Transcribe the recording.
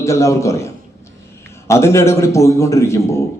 എല്ലാവർക്കും അറിയാം. അതിന്റെ ഇടയിൽ കൂടി പോയിക്കൊണ്ടിരിക്കുമ്പോൾ.